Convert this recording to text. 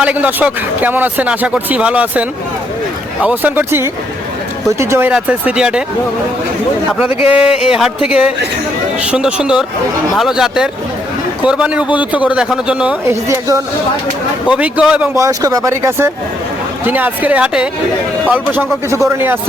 আলাইকুম দর্শক, কেমন আছেন? আশা করছি ভালো আছেন। অবস্থান করছি ঐতিহ্যবাহী রাজশাহী সিটি হাটে। আপনাদেরকে এই হাট থেকে সুন্দর সুন্দর ভালো জাতের কোরবানির উপযুক্ত করে দেখানোর জন্য এসেছি একজন অভিজ্ঞ এবং বয়স্ক ব্যাপারীর কাছে, যিনি আজকের এই হাটে অল্প সংখ্যক কিছু গরু নিয়ে আসছে।